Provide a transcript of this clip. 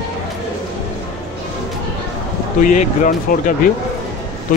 तो ये ground floor का व्यू। तो।